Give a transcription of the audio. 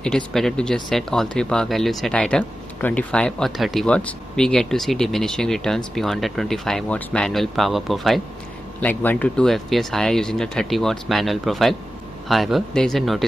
It is better to just set all three power values at either 25 or 30 watts. We get to see diminishing returns beyond the 25 watts manual power profile, like 1 to 2 FPS higher using the 30 watts manual profile. However, there is a noticeable